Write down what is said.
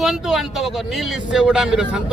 వంతు అంత ఒక నీళ్ళు ఇస్తే కూడా మీరు.